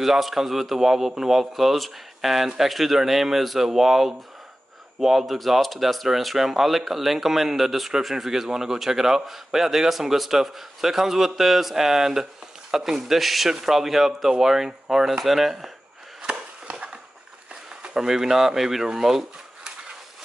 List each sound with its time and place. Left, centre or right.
0.0 s speech: centre
16.2 s chop: centre
17.6 s speech: centre